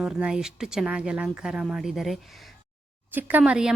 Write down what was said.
ಎಷ್ಟು ಚೆನ್ನಾಗಿ ಅಲಂಕಾರ ಮಾಡಿದ್ದಾರೆ. ಚಿಕ್ಕ ಮರಿಯಮ್ಮ.